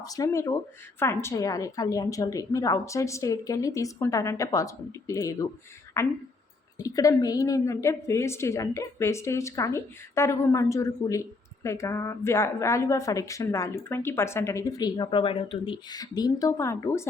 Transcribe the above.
షాప్స్లో మీరు ఫైండ్ చేయాలి కళ్యాణ్ జ్యువెలరీ. మీరు అవుట్ సైడ్ స్టేట్కి వెళ్ళి తీసుకుంటారంటే పాసిబిలిటీ లేదు. అండ్ ఇక్కడ మెయిన్ ఏంటంటే వేస్టేజ్, అంటే వేస్టేజ్ కానీ తరుగు మంజూరు కూలీ, like value of addition value 20% అనేది ఫ్రీగా ప్రొవైడ్ అవుతుంది. దీంతో పాటు.